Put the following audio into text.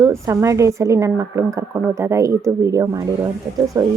Summer ಡೇಸಲ್ಲಿ ನನ್ನ ಮಕ್ಕಳನ್ನ ಕರ್ಕೊಂಡು ಹೋದಾಗ ಇದು ವಿಡಿಯೋ ಮಾಡಿರುವಂಥದ್ದು. ಸೊ ಈ.